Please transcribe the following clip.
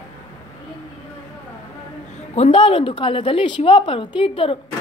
ಒಂದಾನೊಂದು ಕಾಲದಲ್ಲಿ ಶಿವ ಪಾರ್ವತಿ ಇದ್ದರು.